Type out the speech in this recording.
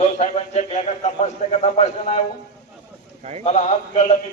साहेबांच्या बॅगा तपासल्या का तपासल्या नाही हो? मला आज कळलं मी.